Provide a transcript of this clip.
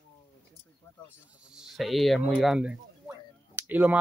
Sí, es muy grande. Y lo más